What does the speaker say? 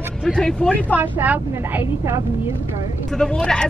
Between 45,000 and 80,000 years ago. So the water as